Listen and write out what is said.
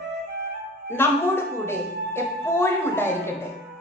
നമ്മോട് കൂടെ എപ്പോഴും ഉണ്ടായിരിക്കട്ടെ.